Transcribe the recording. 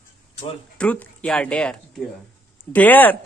बोल। ट्रूथ या dare? Dare. Dare.